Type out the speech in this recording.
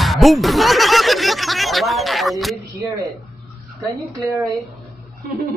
Boom! What? I didn't hear it. Can you clear it?